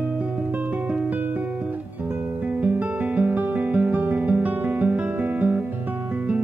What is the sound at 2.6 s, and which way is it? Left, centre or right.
Music, right.